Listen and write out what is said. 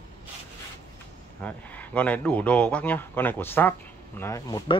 Đấy, con này đủ đồ bác nhá, con này của Sharp. Đấy, một bếp.